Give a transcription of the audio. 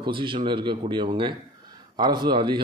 பொசிஷனில் இருக்கக்கூடியவங்க, அரசு அதிகாரி.